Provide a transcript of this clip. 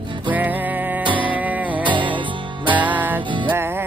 Where's my